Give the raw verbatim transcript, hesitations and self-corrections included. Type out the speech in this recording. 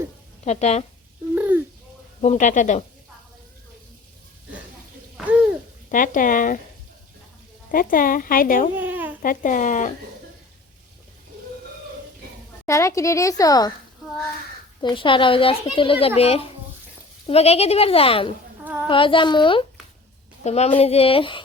Tata broom, tata দাও, tata tata, high দাও, tata. সারা কি রেডি হয়েছ? তো সারা ওই যে আজকে চলে যাবে। তোমাকে একে দিবার যাম? হ, যামু। তো মামুনি যে।